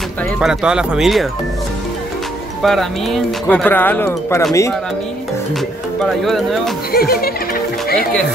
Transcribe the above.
Para toda la familia. Para mí. Compralo, para mí. Para mí. Para yo de nuevo. Es que.